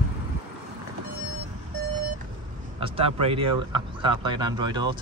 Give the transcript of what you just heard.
Has DAB radio, Apple CarPlay and Android Auto.